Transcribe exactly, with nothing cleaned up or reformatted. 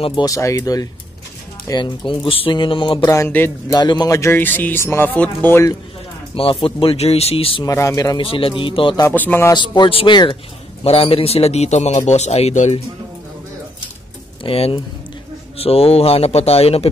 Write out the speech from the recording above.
Boss idol. Ayan, kung gusto nyo ng mga branded, lalo mga jerseys, mga football, mga football jerseys, marami-rami sila dito. Tapos mga sportswear, marami rin sila dito mga boss idol. Ayan. So, hanap pa tayo ng